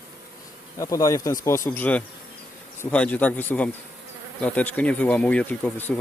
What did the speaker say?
Ja podaję w ten sposób, że słuchajcie, tak wysuwam klateczkę, nie wyłamuję, tylko wysuwam.